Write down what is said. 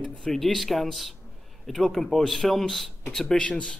3D scans. It will compose films, exhibitions,